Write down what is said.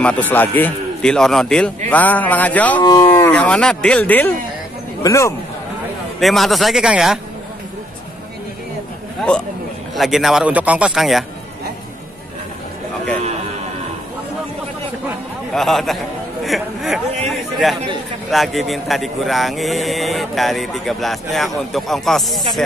500 lagi, deal or no deal? Bang Ajo, yang mana deal? Belum. 500 lagi Kang ya. Oh, lagi nawar untuk ongkos Kang ya. Oke. Oh, ya, lagi minta dikurangi dari 13-nya untuk ongkos.